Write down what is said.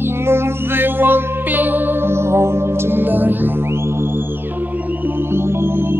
No, they won't be home tonight.